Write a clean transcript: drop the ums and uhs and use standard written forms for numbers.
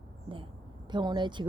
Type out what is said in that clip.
네, 병원에 지금.